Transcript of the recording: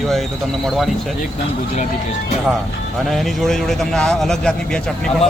હોય તો તમને મળવાની જ છે. એકદમ ગુજરાતી ટેસ્ટ. હા, અને એની જોડે જોડે તમને આ અલગ જાતની બે ચટણી પણ.